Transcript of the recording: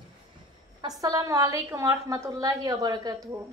আসসালামু আলাইকুম রহমতুল্লাহি ওবারাকাতুহু।